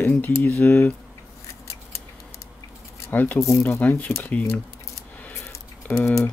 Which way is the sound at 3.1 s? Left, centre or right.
Left.